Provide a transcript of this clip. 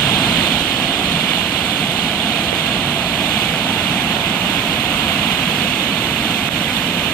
(no speech)